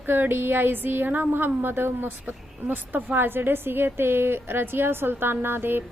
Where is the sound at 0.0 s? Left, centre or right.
Right.